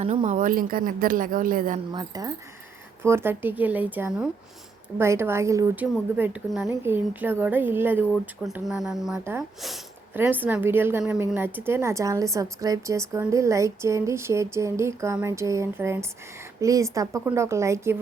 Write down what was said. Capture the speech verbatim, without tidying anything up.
మా వాళ్ళు ఇంకా నిద్ర లెగవలేదన్నమాట. ఫోర్ థర్టీకి లేచాను. బయట వాకిలి ఊడ్చి ముగ్గు పెట్టుకున్నాను. ఇంక ఇంట్లో కూడా ఇల్లు అది ఊడ్చుకుంటున్నాను అనమాట. ఫ్రెండ్స్, నా వీడియోలు కనుక మీకు నచ్చితే నా ఛానల్ని సబ్స్క్రైబ్ చేసుకోండి, లైక్ చేయండి, షేర్ చేయండి, కామెంట్ చేయండి ఫ్రెండ్స్. ప్లీజ్ తప్పకుండా ఒక లైక్ ఇవ్వండి.